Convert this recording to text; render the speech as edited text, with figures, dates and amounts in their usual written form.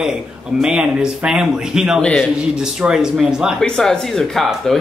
A man and his family, you know, she destroyed this man's life. Besides, he's a cop, though.